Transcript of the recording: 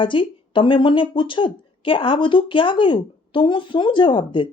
તમે મને પૂછત કે આ બધું ક્યાં ગયું તો હું શું જવાબ દેત?